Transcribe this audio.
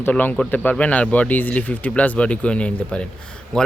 Long করতে পারবেন, আর body easily 50+ body করে নিয়ে নিতে পারেন। গলা।